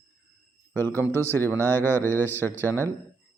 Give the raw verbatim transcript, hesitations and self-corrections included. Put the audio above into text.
Welcome to Sri Vinayaka Real Estate channel.